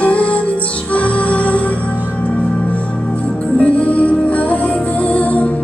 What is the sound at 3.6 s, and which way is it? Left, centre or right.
Music, left.